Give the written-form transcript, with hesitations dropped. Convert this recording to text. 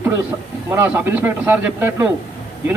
ఇప్పుడు మన sub inspector sir చెప్పినట్లు.